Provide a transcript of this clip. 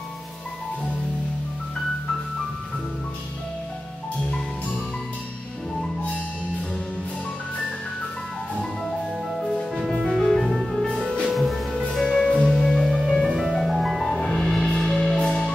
(no speech)